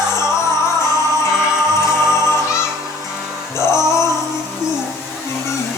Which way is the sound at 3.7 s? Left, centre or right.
Left.